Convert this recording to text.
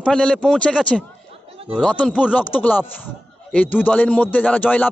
ফাইনালে পৌঁছে গেছে রতনপুর রক্ত ক্লাব। এই দুই দলের মধ্যে যারা জয়লাভ।